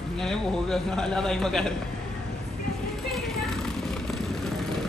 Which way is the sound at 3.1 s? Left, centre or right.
Centre.